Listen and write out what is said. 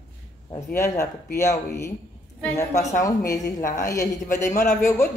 Vai viajar pro Piauí. E vai passar uns meses lá e a gente vai demorar a ver o Godinho.